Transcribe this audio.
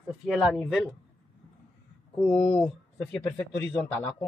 Să fie la nivel cu, să fie perfect orizontal. Acum.